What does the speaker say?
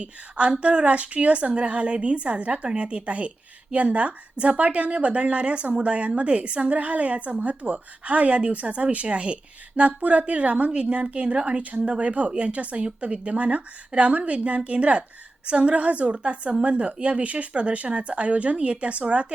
आंतरराष्ट्रीय संग्रहालय दिन साजरा करण्यात येत आहे. यंदा झपाट्याने बदलणाऱ्या समुदायांमध्ये संग्रहालयाचं महत्त्व हा या दिवसाचा विषय आहे. नागपुरातील रामन विज्ञान केंद्र आणि छंद वैभव यांच्या संयुक्त विद्यमानं रामन विज्ञान केंद्रात संग्रह जोडतात संबंध या विशेष प्रदर्शनाचं आयोजन येत्या 16 ते